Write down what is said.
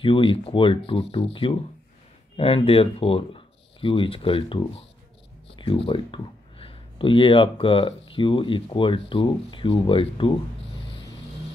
Q equal to 2q and therefore Q equal to Q by 2। तो ये आपका Q equal to Q by 2।